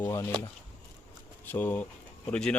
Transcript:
Nila. So original.